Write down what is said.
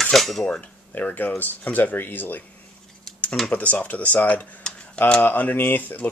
Up the board. There it goes. Comes out very easily. I'm going to put this off to the side. Underneath, it looks